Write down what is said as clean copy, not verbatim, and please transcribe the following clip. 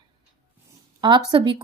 आप सभी।